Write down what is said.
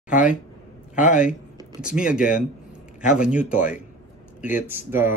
Hi, it's me again. I have a new toy. It's the